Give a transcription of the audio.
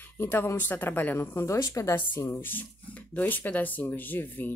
Então, vamos estar trabalhando com dois pedacinhos de